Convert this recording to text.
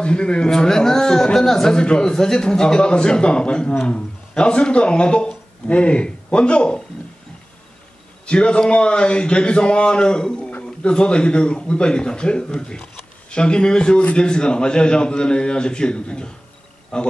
ཇོ་ལེ་ན་ད་ན་ཟ་ཅི་འཐུང་ཅི་ཀྱ་ད་སིར་དང་ན་པ། ཡང་སིར་དང་ན་ང་ཏོ། དཀོན་མཆོག། ཅི་ག་ཚང་མ་རྒྱ་རི་ཚང་མ་ནི་དེ་ཚོ་ད་གི་དེ་ཀུད་པ་གི་དང་ཁྲེ་རིག་དེ། ཤང་གི་མི་མི་སེ་བོ་དེ་རྒྱ་རི་སི་ག་ན་ང་ཅག་ཞང་དེ་ནས་ཡང་ཞབས་ཕྱི་འདུག་དེ་ཀྱ། ཨ་གོ།